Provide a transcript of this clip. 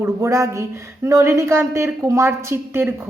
পূর্বরাগই নলিনীকান্তের Kumar চিত্তের।